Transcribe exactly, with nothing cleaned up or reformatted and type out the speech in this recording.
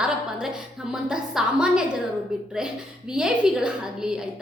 ಯಾರಪ್ಪ ಅಂದರೆ ನಮ್ಮಂಥ ಸಾಮಾನ್ಯ ಜನರು ಬಿಟ್ಟರೆ ವಿ I ಪಿಗಳಾಗಲಿ, ಆಯಿತಾ.